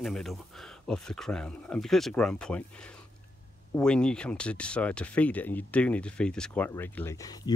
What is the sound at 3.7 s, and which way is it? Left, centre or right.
Speech, centre.